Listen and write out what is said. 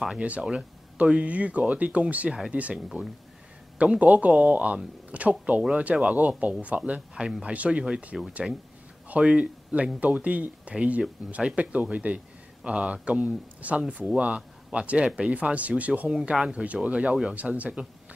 嘅時候咧，對於嗰啲公司係一啲成本。咁嗰個速度咧，即係話嗰個步伐咧，係唔係需要去調整，去令到啲企業唔使逼到佢哋咁辛苦啊，或者係俾翻少少空間佢做一個休養生息咯。